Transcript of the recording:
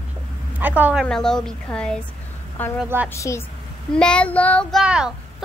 I call her Mellow because on Roblox she's Mellow Girl.